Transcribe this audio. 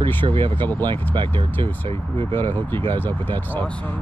Pretty sure we have a couple blankets back there too, so we'll be able to hook you guys up with that stuff. Awesome.